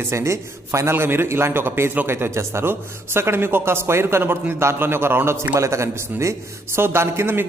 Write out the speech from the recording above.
చేసేయండి. ఫైనల్ గా మీరు ఇలాంటి ఒక పేజ్ లోకి అయితే వచ్చేస్తారు. సో ఇక్కడ మీకు ఒక స్క్వేర్ కనబడుతుంది, దాంట్లోనే ఒక round up symbol అయితే కనిపిస్తుంది. సో దాని కింద మీకు